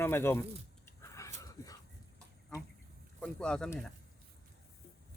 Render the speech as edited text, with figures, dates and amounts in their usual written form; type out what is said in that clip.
หน่อไม้ส้ม คนผู้เอาซ้ำนี่แหละ